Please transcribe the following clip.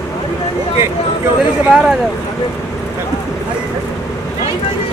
इधर से बाहर आ जाओ।